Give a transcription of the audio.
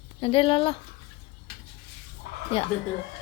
Hnav dej loj loj. Yom.